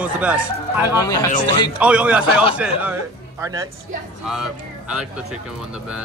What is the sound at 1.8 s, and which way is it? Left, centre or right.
Speech, centre.